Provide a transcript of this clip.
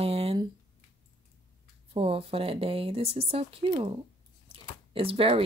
For that day. This is so cute. It's very